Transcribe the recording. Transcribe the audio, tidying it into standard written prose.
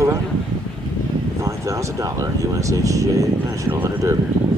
$5,000 USHJA National Hunter Derby.